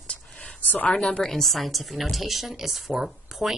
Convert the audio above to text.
So our number in scientific notation is 4.